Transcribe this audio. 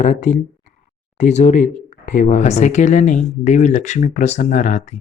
घरातील तिजोरीत ठेवावे. असे केल्याने देवी लक्ष्मी प्रसन्न राहते.